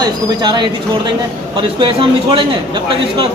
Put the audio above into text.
इसको बेचारा ऐसे छोड़ देंगे, पर इसको ऐसा हम नहीं छोड़ेंगे जब तक इसका।